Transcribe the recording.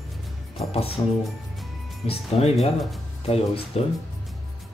Tá passando um stanho nela. Tá aí, ó, o stanho.